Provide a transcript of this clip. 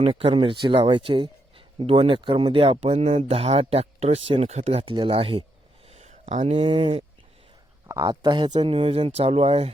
2 acre मिरची लावायची. 2 एकरमध्ये आपण 10 ट्रॅक्टर शेणखत घातलेलं आहे आणि आता ह्याचं नियोजन चालू आहे.